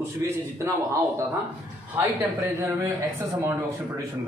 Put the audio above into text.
उस वे से जितना वहां होता था, हाई टेम्परेचर में excess amount of oxygen produce.